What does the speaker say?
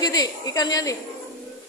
Nih ikannya nih.